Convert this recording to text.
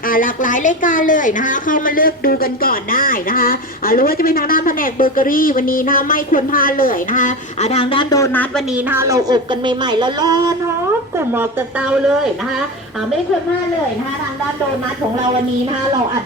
หลากหลายรายการเลยนะคะ เข้ามาเลือกดูกันก่อนได้นะคะหรือว่าจะเป็นทางด้านแผนกเบเกอรี่วันนี้นะคะไม่ควรพลาดเลยนะคะทางด้านโดนัทวันนี้นะคะเราอบกันใหม่ๆแล้วร้อนหอมกลุ่มออกจากเตาเลยนะคะไม่ควรพลาดเลยนะคะ ทางด้านโดนัทของเราวันนี้นะคะ เราอัด